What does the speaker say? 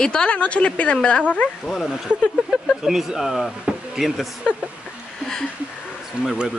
Y toda la noche le piden, ¿verdad, Jorge? Toda la noche. Son mis clientes. Son my regular.